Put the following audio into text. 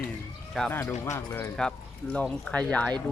ครับ น่าดูมากเลย ครับ ลองขยายดู